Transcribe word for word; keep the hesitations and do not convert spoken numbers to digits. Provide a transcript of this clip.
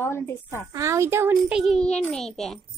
కావాలంటే ఇస్తా. ఆ, అయితే ఉంటే ఇయ్యండి అయితే.